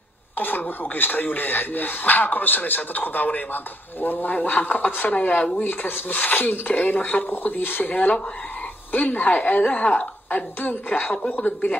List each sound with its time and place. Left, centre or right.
0.4 s speech: left
5.6 s speech: left